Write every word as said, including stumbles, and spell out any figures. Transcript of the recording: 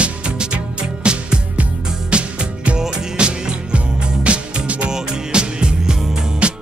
Mbok ilingo, mbok ilingo.